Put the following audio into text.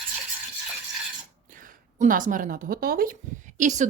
У нас маринад готовий. І сюди